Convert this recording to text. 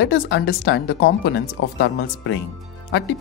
Let us understand the components of thermal spraying. A